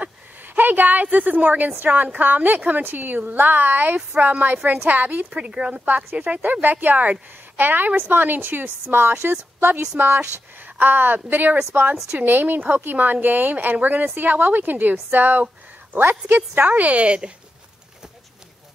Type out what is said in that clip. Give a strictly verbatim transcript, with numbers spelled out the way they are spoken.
Hey guys, this is Morgan Strachan Komnick coming to you live from my friend Tabby, the pretty girl in the fox ears right there, backyard. And I'm responding to Smosh's, love you Smosh, uh, video response to naming Pokemon game, and we're gonna see how well we can do. So let's get started.